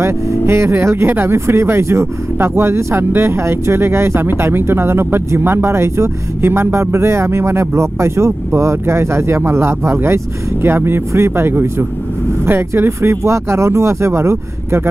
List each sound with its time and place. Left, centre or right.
0.0 s speech: right